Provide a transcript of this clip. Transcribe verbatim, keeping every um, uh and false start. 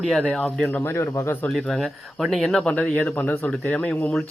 முடியாது அப்படின்ற மாதிரி ஒரு பக்கம் சொல்லிடுறாங்க. உடனே என்ன பண்றது ஏது பண்றதுன்னு சொல்லிட்டு தெரியாம இவங்க முழிச்சு.